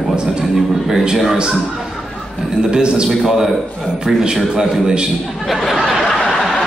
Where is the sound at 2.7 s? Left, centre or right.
Centre.